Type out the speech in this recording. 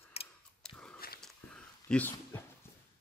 Die ist.